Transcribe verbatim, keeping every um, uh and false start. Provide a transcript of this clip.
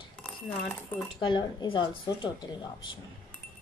It's not food color, is also totally optional.